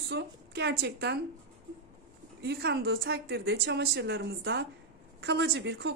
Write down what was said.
Su gerçekten yıkandığı takdirde çamaşırlarımızda kalıcı bir koku.